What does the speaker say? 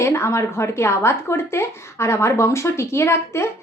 আমার ঘরকে আবাদ করতে আর আমার বংশ টিকিয়ে রাখতে।